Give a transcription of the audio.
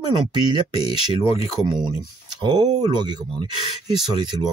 Non piglia pesci, luoghi comuni. Oh, luoghi comuni, i soliti luoghi.